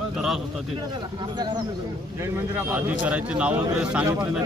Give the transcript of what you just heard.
त्रास होता ते अधिकाऱ्याचे नाव वगैरे सांगितले नाही.